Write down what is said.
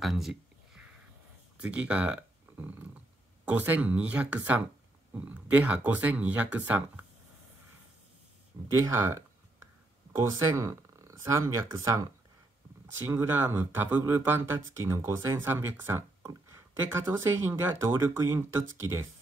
感じ。次が、5203。デハ5203。デハ5303。シングルアームダブルバンタ付きの5303。で、加藤製品では動力ユニット付きです。